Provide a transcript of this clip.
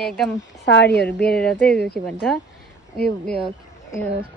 एकदम साडीहरू बेरेर चाहिँ उयो के भन्छ, यो।